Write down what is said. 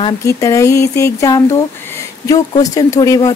की तरह ही इसे एग्जाम दो। जो क्वेश्चन थोड़े बहुत।